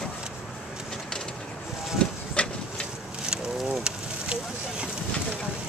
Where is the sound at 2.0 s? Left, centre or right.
Centre.